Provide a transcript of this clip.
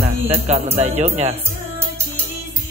Nè, test kênh bên đây trước nha.